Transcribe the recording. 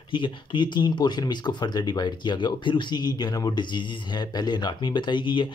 ठीक है, तो ये तीन पोर्शन में इसको फर्दर डिवाइड किया गया और फिर उसी की जो है ना वो डिजीज़ है, पहले एनाटमी बताई गई है।